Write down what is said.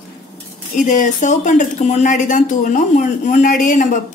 இது சர்வ் பண்ணுறதுக்கு முன்னாடி தான் தூவணும். முன்னாடியே நம்ம